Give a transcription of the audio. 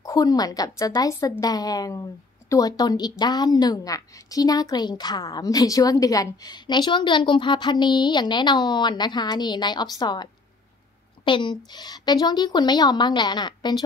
คุณเหมือนกับจะได้แสดงตัวตนอีกด้านหนึ่งอะที่น่าเกรงขามในช่วงเดือนกุมภาพันธ์นี้อย่างแน่นอนนะคะ นี่ Knight of Swords เป็นช่วงที่คุณไม่ยอมบ้างแล้วนะเป็นช่วง